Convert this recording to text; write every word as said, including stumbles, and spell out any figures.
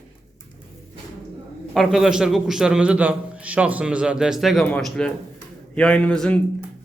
Arkadaşlar, bu kuşlarımızı da şahsımıza destek amaçlı yayınımızın.